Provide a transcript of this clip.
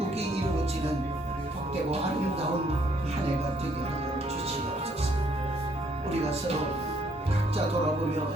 이루어지는 복되고 아름다운 한 해가 되게 하여 주시옵소서. 우리가 서로 각자 돌아보며.